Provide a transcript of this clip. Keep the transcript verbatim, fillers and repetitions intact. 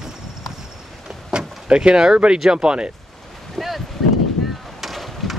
Okay, now everybody jump on it. No, it's leaning now.